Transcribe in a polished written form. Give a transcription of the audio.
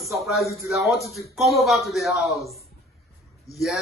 Surprise you today. I want you to come over to the house. Yeah.